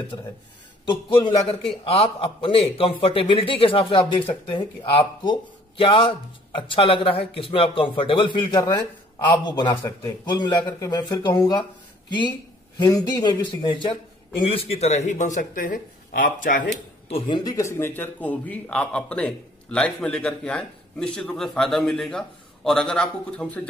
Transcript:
है। तो कुल मिलाकर के आप अपने कंफर्टेबिलिटी के हिसाब से आप देख सकते हैं कि आपको क्या अच्छा लग रहा है, किसमें आप कंफर्टेबल फील कर रहे हैं, आप वो बना सकते हैं। कुल मिलाकर के मैं फिर कहूंगा कि हिंदी में भी सिग्नेचर इंग्लिश की तरह ही बन सकते हैं। आप चाहें तो हिंदी के सिग्नेचर को भी आप अपने लाइफ में लेकर के आए, निश्चित रूप से फायदा मिलेगा। और अगर आपको कुछ हमसे